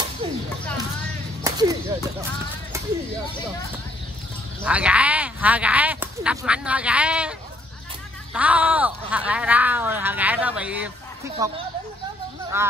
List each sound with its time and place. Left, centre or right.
0.2 s a sound: centre
1.4 s whip: centre
4.6 s speech: centre